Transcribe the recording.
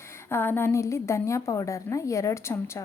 ನಾನಿಲ್ಲಿ ಧನಿಯಾ ಪೌಡರ್ನ 2 ಚಮಚ.